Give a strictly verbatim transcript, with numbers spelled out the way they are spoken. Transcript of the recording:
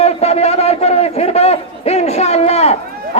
দাবি আদায় করে ফিরবো ইনশাআল্লাহ।